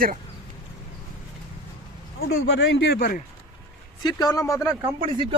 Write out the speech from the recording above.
Out பாருங்க, interior பாருங்க. Seat கவர்லாம் பார்த்தீங்கன்னா கம்பெனி சீட்.